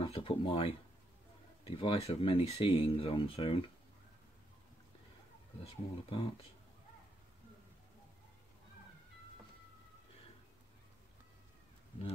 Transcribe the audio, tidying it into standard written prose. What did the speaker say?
I have to put my device of many seeings on soon for the smaller parts. Now.